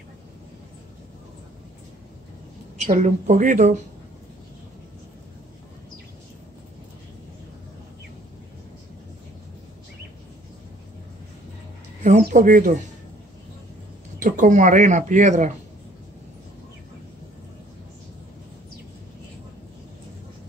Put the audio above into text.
Echarle un poquito. Es un poquito. Esto es como arena, piedra.